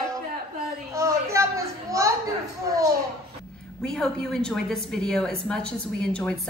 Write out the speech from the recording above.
That, buddy. Oh, that was wonderful. We hope you enjoyed this video as much as we enjoyed.